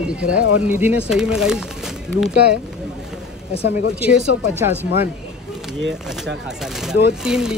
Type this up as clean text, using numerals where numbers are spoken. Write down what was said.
दिख रहा है और निधि ने सही में गाइस लूटा है ऐसा मेरे को 650 मन। ये अच्छा खासा लिया। दो तीन।